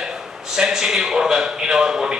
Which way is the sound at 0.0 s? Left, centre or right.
Centre.